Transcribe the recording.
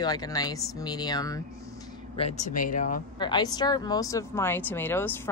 Like a nice medium red tomato. I start most of my tomatoes